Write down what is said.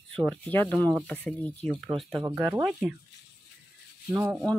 сорт. Я думала посадить ее просто в огороде, но он